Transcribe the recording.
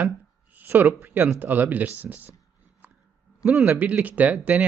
Sorup yanıt alabilirsiniz. Bununla birlikte deney